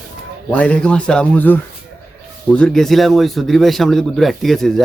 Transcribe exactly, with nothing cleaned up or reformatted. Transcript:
ওয়ালাইকুম আসসালাম হুজুর। হুজুর গেছিলাম ওই সুধীর ভাইয়ের সামনে, কুদুর আটকে গেছে।